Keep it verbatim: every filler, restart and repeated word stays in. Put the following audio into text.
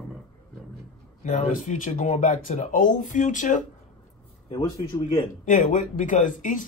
Come out. You know what I mean? Now is Future going back to the old Future? Yeah, what's Future we getting? Yeah, because each.